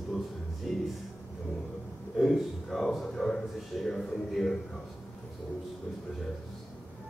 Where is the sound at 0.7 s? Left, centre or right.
Centre.